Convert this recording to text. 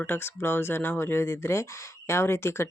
Tux ಬ್ಲೌಸನ್ನು ಹೊಲಿಯೋದಿದ್ರೆ ಯಾವ ರೀತಿ.